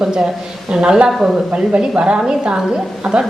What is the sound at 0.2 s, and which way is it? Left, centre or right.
Speech, centre.